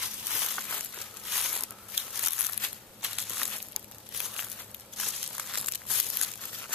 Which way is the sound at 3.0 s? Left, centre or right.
Centre.